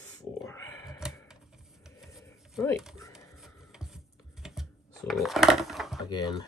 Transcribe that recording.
4. Right. So again,